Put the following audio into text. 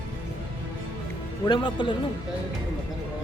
Video ಮಾಡಕ್ಕಲ್ಲ.